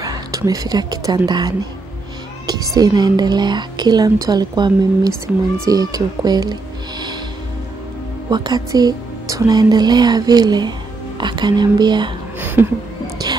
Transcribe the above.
Tumefika kitandani, kisi inaendelea, kila mtu alikuwa amemisi mwenzie kiukweli. Wakati tunaendelea vile, akaniambia.